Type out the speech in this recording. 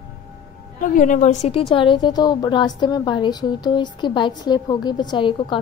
लोग यूनिवर्सिटी जा रहे थे तो रास्ते में बारिश हुई तो इसकी बाइक स्लिप हो गई, बेचारे को।